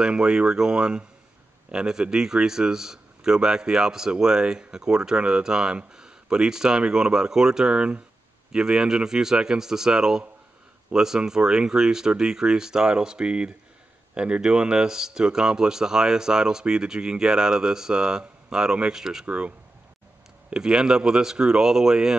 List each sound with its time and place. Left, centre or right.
0.0 s a man's voice: centre
19.2 s speech: right
20.4 s a man's voice: centre